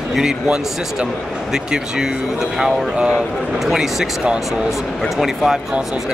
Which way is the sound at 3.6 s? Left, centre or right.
Centre.